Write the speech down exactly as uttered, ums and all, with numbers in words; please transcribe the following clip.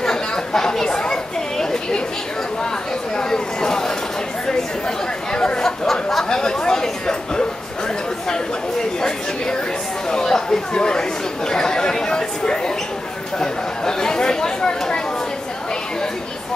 Happy birthday. You can take your watch. I have like I already have to carry the whole P A. One of our friends is a band. He